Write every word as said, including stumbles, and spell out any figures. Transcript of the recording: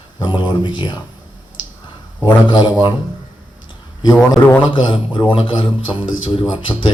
നമ്മൾ ഓർമ്മിക്കുകയാണ്. ഓണക്കാലമാണ്. ഈ ഓണ ഒരു ഓണക്കാലം ഒരു ഓണക്കാലം സംബന്ധിച്ച് ഒരു വർഷത്തെ.